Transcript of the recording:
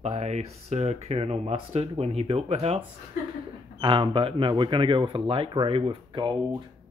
By Sir Colonel Mustard when he built the house. But no, we're going to go with a light grey with gold.